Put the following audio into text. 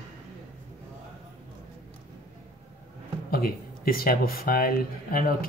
Okay, this type of file, and okay.